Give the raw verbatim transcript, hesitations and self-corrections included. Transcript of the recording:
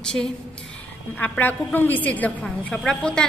છે. આપણા કુટુંબ વિશે જ લખવાનું છે, આપણા પોતાના.